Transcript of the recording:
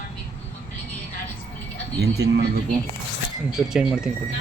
ಏನು ಚೇಂಜ್ ಮಾಡಬೇಕು? ಒಂಚೂರು ಚೇಂಜ್ ಮಾಡ್ತೀನಿ ಕೊಡಿ.